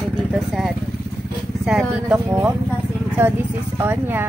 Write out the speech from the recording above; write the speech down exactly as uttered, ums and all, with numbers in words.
Dito sa sa tito ko. So, this is Onya.